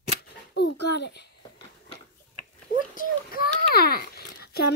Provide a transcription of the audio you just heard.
Oh, got it. What do you got?